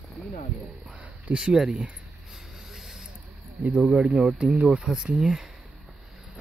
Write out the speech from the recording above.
तीन आ गया, तीसरी आ रही है। ये दो गाड़ियाँ और तीन और फंस गई हैं।